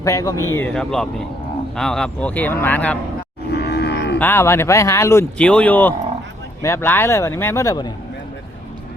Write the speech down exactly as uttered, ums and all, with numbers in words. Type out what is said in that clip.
แพ้ก็มีครับรอบนี้เอาครับโอเคมันหมานครับ อ้าววันนี้ไปหารุ่นจิ๋วอยู่ แบบหลายเลยวันนี้แม่นเมื่อเด้อวันนี้ แม่นเบิด